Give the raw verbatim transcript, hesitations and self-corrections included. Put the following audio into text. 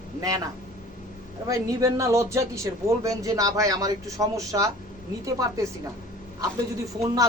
নেয় না। আরে ভাই, নিবেন না, লজ্জা কিসের? বলবেন যে না ভাই, আমার একটু সমস্যা, নিতে পারতেছি না। আপনি যদি ফোন না